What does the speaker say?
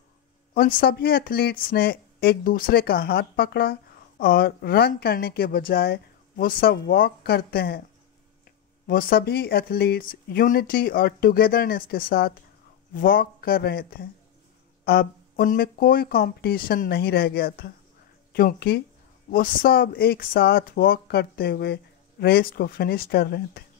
उन सभी एथलीट्स ने एक दूसरे का हाथ पकड़ा और रन करने के बजाय वो सब वॉक करते हैं। वो सभी एथलीट्स यूनिटी और टुगेदरनेस के साथ वॉक कर रहे थे। अब उनमें कोई कंपटीशन नहीं रह गया था, क्योंकि वो सब एक साथ वॉक करते हुए रेस को फिनिश कर रहे थे।